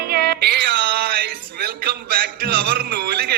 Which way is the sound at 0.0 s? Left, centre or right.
Right.